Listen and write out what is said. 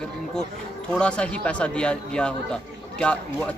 उनको थोड़ा सा ही पैसा दिया गया होता, क्या वो?